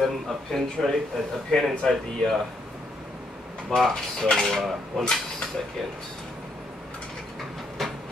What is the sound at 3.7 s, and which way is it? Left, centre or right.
Speech, centre.